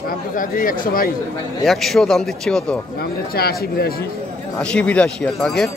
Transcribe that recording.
দাম তো চাচ্ছি 100 ভাই। 100, দাম দিচ্ছে কত? দাম দিচ্ছে 80 82। 80 82। আর টার্গেট?